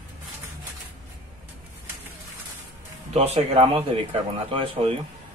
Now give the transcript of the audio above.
12 gramos de bicarbonato de sodio.